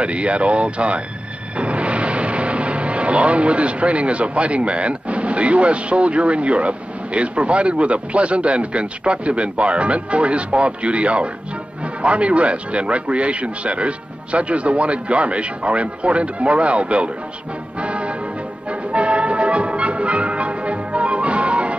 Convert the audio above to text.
Ready at all times. Along with his training as a fighting man, the U.S. soldier in Europe is provided with a pleasant and constructive environment for his off-duty hours. Army rest and recreation centers, such as the one at Garmisch, are important morale builders.